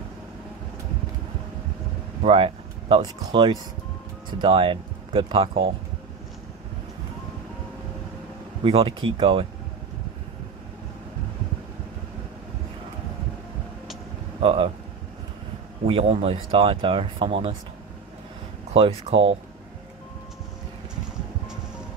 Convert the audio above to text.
Right, that was close to dying. Good parkour. We gotta keep going. Uh-oh. We almost died there, if I'm honest. Close call.